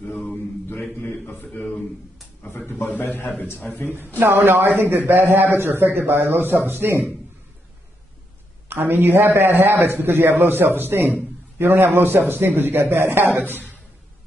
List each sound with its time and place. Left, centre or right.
0.0 s mantra: centre
1.2 s mantra: left
3.0 s a man's voice: left
4.2 s a man's voice: right
8.6 s a man's voice: right